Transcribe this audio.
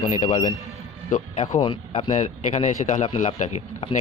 নিতে পারবেন। তো এখন আপনার এখানে এসে তাহলে আপনার লাভটা কি? আপনি